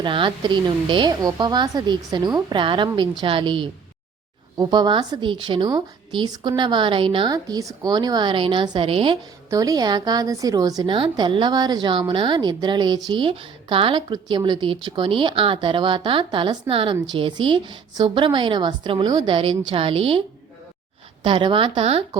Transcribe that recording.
రాత్రి నుండే ఉపవాస దీక్షను ప్రారంభించాలి. ఉపవాస దీక్షను తీసుకున్న వారైనా తీసుకోని వారైనా సరే తొలి ఏకాదశి రోజున తెల్లవారుజామున నిద్రలేచి కాలకృత్యములు తీర్చుకొని ఆ తర్వాత తలస్నానం చేసి శుభ్రమైన వస్త్రములు ధరించాలి. తర్వాత.